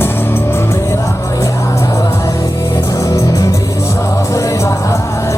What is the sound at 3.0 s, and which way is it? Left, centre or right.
Music, left.